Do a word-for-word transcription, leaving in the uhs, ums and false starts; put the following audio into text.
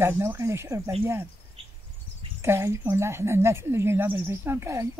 قعدنا وقيلا شي أربع أيام كيعيطونا حنا الناس اللي جينا بالفيتنام كيعيطوا.